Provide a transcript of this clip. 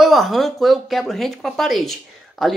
Eu arranco, eu quebro rente com a parede. Ali.